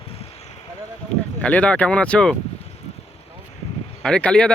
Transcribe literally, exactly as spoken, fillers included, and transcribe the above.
কালিয়াদা, কেমন আছো? আরে কালিয়াদা।